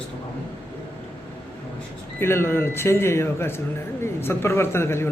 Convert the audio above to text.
చేస్తున్నాము. వీళ్ళలో ఏమైనా చేంజ్ అయ్యే అవకాశాలు ఉన్నాయండి? సత్ప్రవర్తన కలిగి.